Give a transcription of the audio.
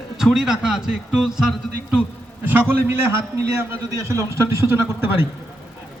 ছুরি রাখা আছে, একটু স্যার যদি একটু সকলে মিলে হাত মিলিয়ে আমরা যদি আসলে অনুষ্ঠানটি সূচনা করতে পারি।